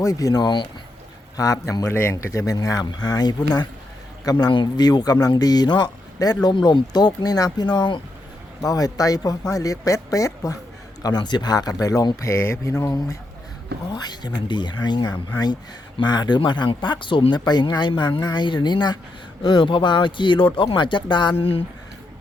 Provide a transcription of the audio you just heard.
ย พี่น้อง ภาพยามมื้อแลงก็จะแม่นงามหายพุ้นนะ กำลังวิวกำลังดีเนาะ แดดลมลมตกนี่นะพี่น้อง บ่าวไฮไตพอพายเรียกเป็ดเป็ดปะ กำลังสิพากันไปล่องแพพี่น้อง โอ้ย จะแม่นดีให้งามให้ มาเด้อ มาทางปากชมเนี่ย ไปง่ายมาง่ายเดี๋ยวนี้นะ เพราะว่าขี่รถออกมาจากด่าน